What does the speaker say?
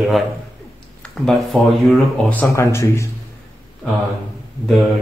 Right? But for Europe or some countries, the